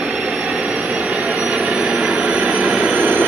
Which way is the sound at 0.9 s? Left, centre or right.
Right.